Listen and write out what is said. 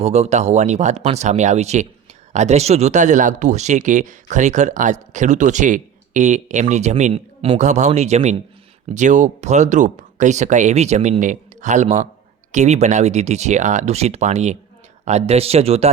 ભોગવતા હોવાની વાત પણ સામે આવી છે. આ દ્રશ્યો જોતાં જ લાગતું હશે કે ખરેખર આ ખેડૂતો છે એ એમની જમીન, મોંઘા ભાવની જમીન, જેઓ ફળદ્રુપ કહી શકાય એવી જમીનને હાલમાં કેવી બનાવી દીધી છે આ દૂષિત પાણીએ. આ દ્રશ્ય જોતાં.